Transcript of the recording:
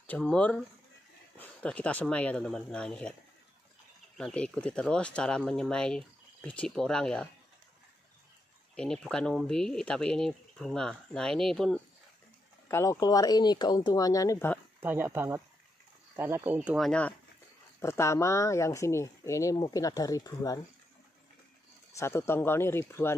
Jemur, terus kita semai ya teman-teman. Nah ini lihat. Nanti ikuti terus cara menyemai biji porang ya. Ini bukan umbi, tapi ini bunga. Nah ini pun kalau keluar ini keuntungannya ini banyak banget. Karena keuntungannya pertama yang sini, ini mungkin ada ribuan. Satu tongkol ini ribuan.